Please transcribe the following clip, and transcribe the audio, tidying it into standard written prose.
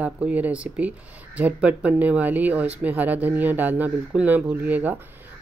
आपको ये रेसिपी झटपट बनने वाली, और इसमें हरा धनिया डालना बिल्कुल ना भूलिएगा।